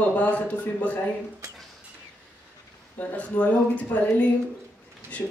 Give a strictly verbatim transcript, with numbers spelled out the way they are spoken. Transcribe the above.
ארבעה חטופים בחיים, ואנחנו היום מתפללים.